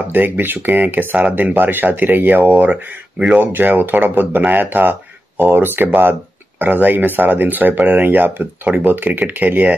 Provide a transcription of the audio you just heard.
आप देख भी चुके हैं कि सारा दिन बारिश आती रही है और व्लॉग जो है वो थोड़ा बहुत बनाया था और उसके बाद रज़ाई में सारा दिन सोए पड़े रहे या थोड़ी बहुत क्रिकेट खेली है।